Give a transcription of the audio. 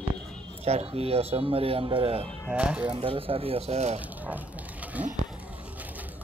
চাকরি আছে মেরে আন্ডারে? হ্যাঁ। এই আন্ডারে চাকরি আছে? হুম?